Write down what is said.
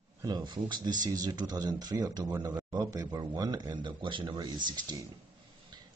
Hello folks, this is 2003 October November paper 1 and the question number is 16.